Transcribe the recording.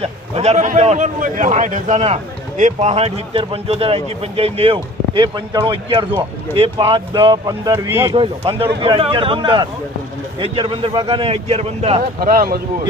1055, એ 60 હજારના, એ 65, 70, 75, 80, 85, 90, એ 95, 1100, એ 5, 10, 15, 20, 15 રૂપિયા, 11 15, 11 15 પાકા ને 11 15. ખરા મજબૂત.